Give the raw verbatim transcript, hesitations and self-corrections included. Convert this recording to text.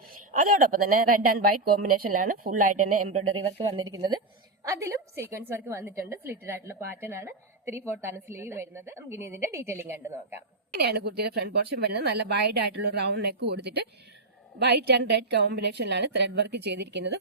അതോടൊപ്പം തന്നെ red and white കോമ്പിനേഷനിലാണ് full ആയിട്ട് തന്നെ എംബ്രോയിഡറി വർക്ക് വന്നിരിക്കുന്നത്. അതിലും സീക്വൻസ് വർക്ക് വന്നിട്ടുണ്ട്. സ്ലിറ്റഡ് ആയിട്ടുള്ള പാറ്റേൺ ആണ്. ത്രീ ഫോർത്ത് ആണ് സ്ലീവ് വരുന്നത്. നമുക്കിനി ഇതിന്റെ ഡീറ്റെയിലിംഗ് കണ്ടു നോക്കാം. ഇങ്ങനെയാണ് കുർത്തിയുടെ ഫ്രണ്ട് പോർഷൻ വരുന്നത്. നല്ല വൈഡ് ആയിട്ടുള്ള റൗണ്ട് നെക്ക് കൊടുത്തിട്ട് white and red കോമ്പിനേഷനിലാണ് thread work ചെയ്തിരിക്കുന്നത്.